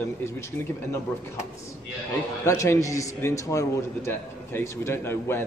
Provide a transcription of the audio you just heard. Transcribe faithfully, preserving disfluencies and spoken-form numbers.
Is we're just going to give it a number of cuts. Okay, that changes the entire order of the deck. Okay, so we don't know where.